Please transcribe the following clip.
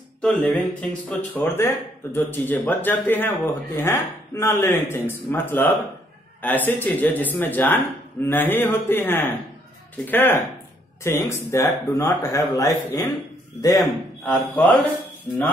तो living things को छोड़ दे तो जो चीजें बच जाती हैं वो होती हैं non living things, मतलब ऐसी चीजें जिसमें जान नहीं होती हैं। ठीक है, things that do not have life in them are called non।